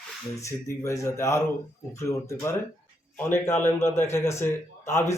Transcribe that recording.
যে সিদ্দিক ভাই যাতে আরও উপরে উঠতে পারে। অনেক আলেমরা দেখা গেছে তাবিজ।